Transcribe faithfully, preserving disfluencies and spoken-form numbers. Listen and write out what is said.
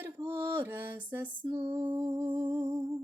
В горах заснув.